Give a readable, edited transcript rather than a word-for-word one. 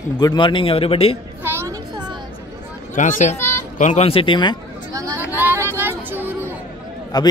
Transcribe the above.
Good morning everybody. कहाँ से, कौन कौन सी टीम है? अभी?